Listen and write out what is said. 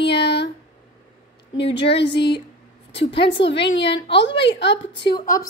New Jersey, to Pennsylvania, and all the way up to